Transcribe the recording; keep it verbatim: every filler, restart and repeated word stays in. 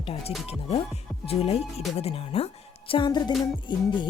ആചരിക്കുന്നത് ജൂലൈ ഇരുപതിനാണ്. ചാന്ദ്രദിനം ഇന്ത്യയിൽ.